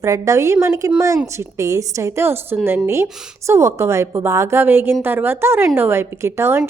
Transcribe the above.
Spread అయ్యి మనకి మంచి టేస్ట్ అయితే వస్తుందండి. సో ఒకవైపు బాగా వేగిన తర్వాత రెండో వైపుకి టర్న్.